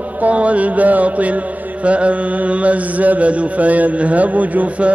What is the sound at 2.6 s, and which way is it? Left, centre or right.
A man's voice, right.